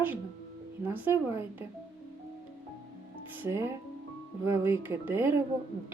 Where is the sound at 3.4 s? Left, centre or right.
Centre.